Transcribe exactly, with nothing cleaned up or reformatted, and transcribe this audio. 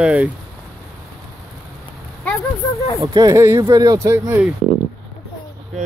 Go, go, go, go. Okay, hey, you videotape me. Okay. Okay.